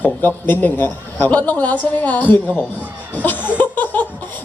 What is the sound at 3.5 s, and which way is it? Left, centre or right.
Laughter, left.